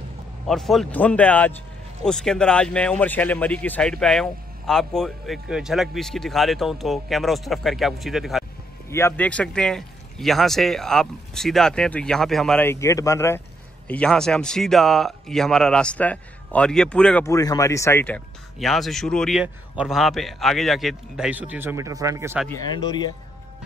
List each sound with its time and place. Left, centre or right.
0.5 s speech: centre
8.8 s speech: centre
22.5 s speech: centre